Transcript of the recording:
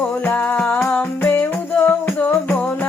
बोला, अंबे उदो उदो बोला.